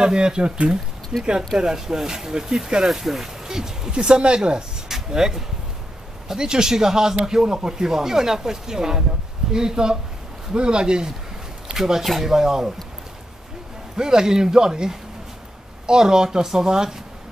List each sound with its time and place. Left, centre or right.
0.0 s speech: centre
11.7 s speech: centre
13.9 s speech: centre